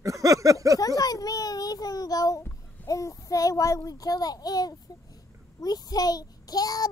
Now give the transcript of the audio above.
Sometimes me and Ethan go and say why we kill the ants. We say, kill.